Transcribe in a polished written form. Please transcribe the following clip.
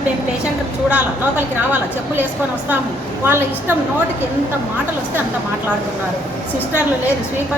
మేము పేషెంట్ చూడాలా, లోపలికి రావాలా, చెప్పులు వేసుకొని వస్తాము. వాళ్ళ ఇష్టం, నోటికి ఎంత మాటలు వస్తే అంత మాట్లాడుతున్నారు. సిస్టర్లు లేదు, స్వీపర్.